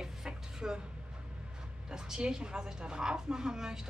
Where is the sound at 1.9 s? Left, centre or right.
Centre.